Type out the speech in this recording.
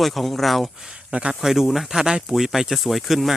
ล้วยของเรานะครับคอยดูนะถ้าได้ปุ๋ยไปจะสวยขึ้นมาก